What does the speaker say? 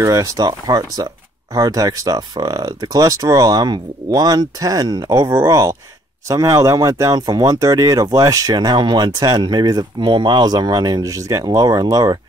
Heart attack stuff. The cholesterol, I'm 110 overall. Somehow that went down from 138 of last year, now I'm 110. Maybe the more miles I'm running, it's just getting lower and lower.